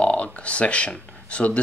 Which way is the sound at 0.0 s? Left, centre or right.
Left.